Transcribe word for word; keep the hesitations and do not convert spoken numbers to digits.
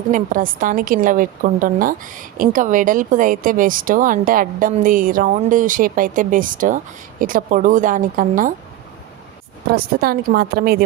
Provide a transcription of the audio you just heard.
నేను ప్రస్తుతానికి ఇంట్లో పెట్టుకుంటున్నా. ఇంకా వెడల్పుది అయితే బెస్ట్, అంటే అడ్డంది రౌండ్ షేప్ అయితే బెస్ట్ ఇట్లా పొడవు దానికన్నా. ప్రస్తుతానికి మాత్రమే ఇది.